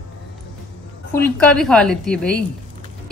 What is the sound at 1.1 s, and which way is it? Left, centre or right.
A woman's voice, centre.